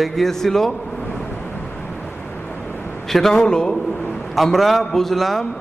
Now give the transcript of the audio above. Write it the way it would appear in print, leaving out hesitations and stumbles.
গিয়েছিল। সেটা হলো, আমরা বুঝলাম।